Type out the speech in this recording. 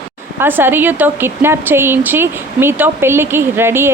ఆ సరయుతో కిడ్నాప్ చేయించి మీతో పెళ్ళికి రెడీ.